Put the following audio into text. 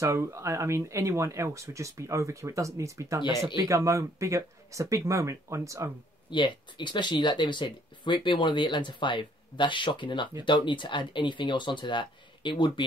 So, I mean, anyone else would just be overkill. It doesn't need to be done. Yeah, that's a bigger moment, it's a big moment on its own. Yeah, especially like David said, for it being one of the Atlanta Five, that's shocking enough. You don't need to add anything else onto that. It would be